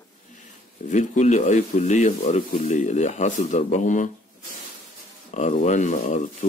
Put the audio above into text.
V الكلي I كلية في R كلية، اللي هي حاصل ضربهما R1 R2.